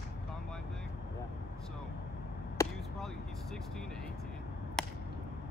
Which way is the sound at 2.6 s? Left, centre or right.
Centre.